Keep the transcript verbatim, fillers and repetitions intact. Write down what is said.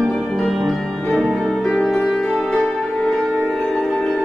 (no speech)